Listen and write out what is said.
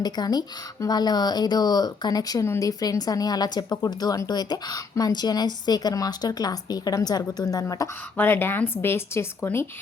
కానీ వాళ్ళ ఏదో కనెక్షన్ ఉంది ఫ్రెండ్స్ అని అలా చెప్పకూడదు అంటూ అయితే మంచిగానే శేఖర్ మాస్టర్ క్లాస్ పీకడం జరుగుతుందనమాట. వాళ్ళ డ్యాన్స్ బేస్ చేసుకొని.